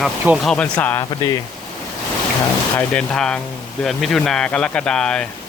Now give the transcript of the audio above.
ครับช่วงเข้าพรรษาพอดี ครับใครเดินทางเดือนมิถุนากรกฎา